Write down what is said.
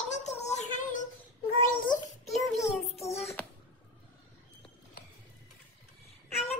के लिए हमने gold leaf glue भी यूज़ की है। आप लोग।